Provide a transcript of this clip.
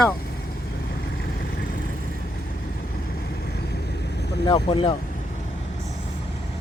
ว พ้นแล้ว พ้นแล้ว